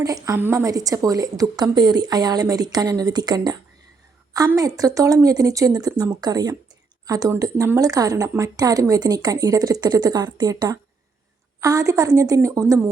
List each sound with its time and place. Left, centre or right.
0.0 s a woman's voice: centre